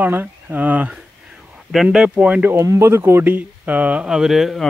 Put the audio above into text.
ആണ് 2.9 കോടി അവർ.